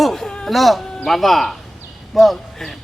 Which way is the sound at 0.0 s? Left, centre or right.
Centre.